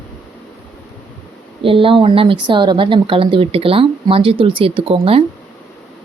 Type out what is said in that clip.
எல்லாம் ஒன்றா மிக்ஸ் ஆகிற மாதிரி நம்ம கலந்து விட்டுக்கலாம். மஞ்சத்தூள் சேர்த்துக்கோங்க.